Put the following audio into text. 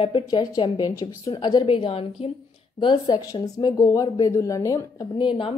Rapid chess championship. Student Azerbaijan की girls sections में गोवर बेदुल्ला ने अपने नाम